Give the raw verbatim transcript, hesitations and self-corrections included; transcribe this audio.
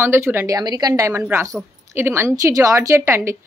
ఉందో చూడండి American diamond brasso. ఇది మంచి జార్జెట్ అండి.